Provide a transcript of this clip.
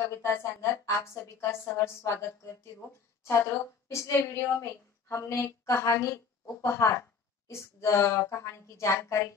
कविता सैंदर आप सभी का सहर्ष स्वागत करती हूँ। छात्रों, पिछले वीडियो में हमने कहानी उपहार इस कहानी की जानकारी।